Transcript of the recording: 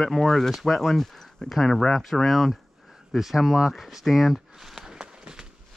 Bit more of this wetland that kind of wraps around this hemlock stand.